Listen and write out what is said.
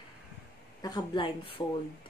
Naka-blindfold.